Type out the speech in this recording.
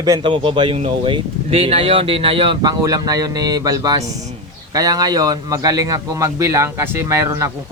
Benta mo pa ba yung No Way? Di na yon, di na yon. Pangulam na yon ni Balbas. Kaya ngayon, magaling ako magbilang kasi mayroon akong